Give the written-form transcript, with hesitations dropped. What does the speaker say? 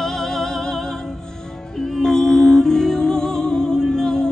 Murió.